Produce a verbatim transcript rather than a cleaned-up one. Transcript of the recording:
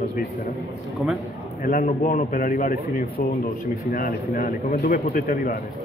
La Svizzera? Come? È l'anno buono per arrivare fino in fondo, semifinale, finale, come, dove potete arrivare?